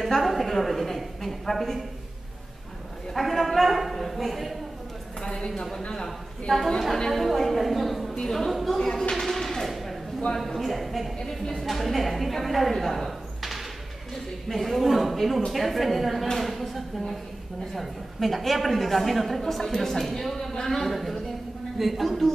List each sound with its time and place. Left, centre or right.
0.2 s a woman's voice: centre
3.2 s a woman's voice: centre
5.2 s a woman's voice: centre
7.1 s a woman's voice: centre
11.1 s a woman's voice: centre
11.6 s a woman's voice: centre